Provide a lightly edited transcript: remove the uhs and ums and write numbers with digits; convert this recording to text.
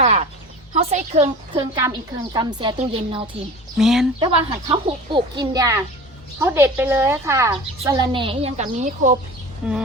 เฮาใส่เครื่องกำอีกเครื่องกำแช่ตู้เย็นเนาทิม แม่น แต่ว่าหากเฮาปลูกกินยา เฮาเด็ดไปเลยค่ะ สะระแหน่อิหยังก็มีครบ